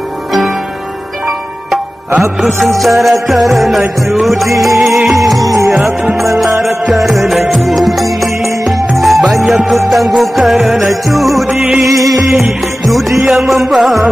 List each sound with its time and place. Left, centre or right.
1.7 s music: centre
5.4 s music: right
6.2 s music: centre